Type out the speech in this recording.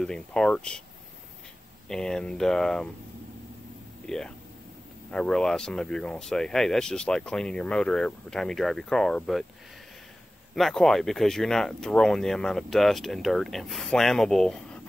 Moving parts. And yeah, I realize some of you are going to say, hey, that's just like cleaning your motor every time you drive your car, but not quite, because you're not throwing the amount of dust and dirt and flammable